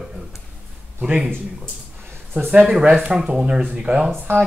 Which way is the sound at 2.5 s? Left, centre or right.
Centre.